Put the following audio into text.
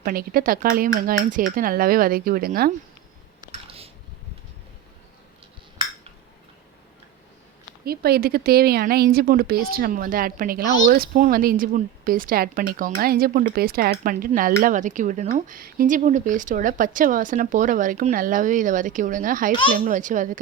பண்ணிக்கிட்டு தக்காளியும் வெங்காயம் சேர்த்து நல்லாவே வதக்கி விடுங்க. இப்போ இதுக்கு தேவையான இஞ்சி பூண்டு பேஸ்ட்டு நம்ம வந்து ஆட் பண்ணிக்கலாம். ஒரு ஸ்பூன் வந்து இஞ்சி பூண்டு பேஸ்ட்டு ஆட் பண்ணிக்கோங்க. இஞ்சி பூண்டு பேஸ்ட்டை ஆட் பண்ணிவிட்டு நல்லா வதக்கி விடணும். இஞ்சி பூண்டு பேஸ்ட்டோட பச்சை வாசனை போகிற வரைக்கும் நல்லாவே இதை வதக்கி விடுங்க. ஹை ஃப்ளேமில் வச்சு.